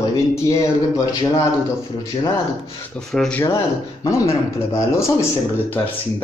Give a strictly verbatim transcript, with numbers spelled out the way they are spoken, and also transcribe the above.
Vuoi venti euro che vuoi il gelato, ti offro il gelato, ti offro il gelato, ma non mi rompe le palle, lo so che sei protetto dal sindaco.